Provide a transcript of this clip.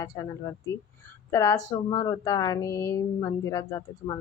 चॅनलवरती. तर आज सोमवार होता आणि मंदिरात जाते तुम्हाला.